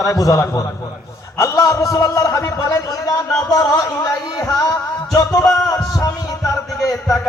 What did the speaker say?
বোঝা লাগবে। আল্লাহ রাসূল, আল্লাহর হাবিব বলেন, ইযা নাযারা ইলাইহা, যতবার স্বামী তার দিকে তাকায়।